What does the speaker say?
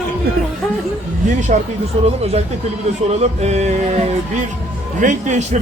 Yeni şarkıyı da soralım. Özellikle klibi de soralım. Bir renk değiştirdi.